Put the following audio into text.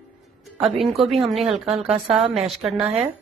अब इनको भी हमने हल्का हल्का सा मैश करना है।